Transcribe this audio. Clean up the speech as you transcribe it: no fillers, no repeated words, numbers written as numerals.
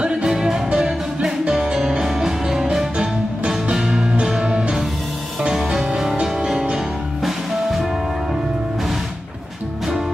Når du er død og glemt.